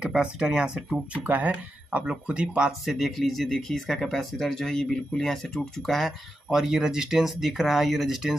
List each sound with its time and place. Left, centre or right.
0.0 s speech: centre
1.1 s speech: right
2.8 s speech: centre
5.9 s speech: centre